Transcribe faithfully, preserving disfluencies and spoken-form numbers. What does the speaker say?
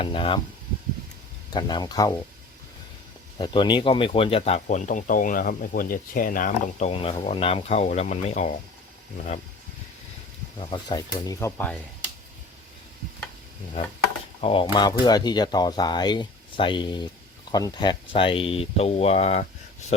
น้ำ กันน้ำเข้า แต่ตัวนี้ก็ไม่ควรจะตากฝนตรงๆนะครับ ไม่ควรจะแช่น้ำตรงๆนะครับเพราะน้ำเข้าแล้วมันไม่ออกนะครับ เราก็ใส่ตัวนี้เข้าไป นะครับเอาออกมาเพื่อที่จะต่อสายใส่ contact ใส่ตัว